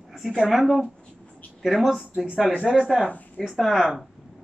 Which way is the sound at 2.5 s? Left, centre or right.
Left.